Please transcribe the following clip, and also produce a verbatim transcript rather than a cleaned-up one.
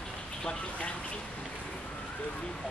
But the attitude every.